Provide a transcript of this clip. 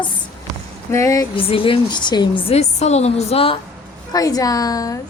Ve güzelim çiçeğimizi salonumuza koyacağız.